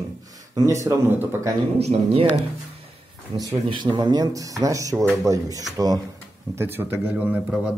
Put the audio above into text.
Но мне все равно это пока не нужно. Мне на сегодняшний момент, знаешь, чего я боюсь? Что вот эти вот оголенные провода.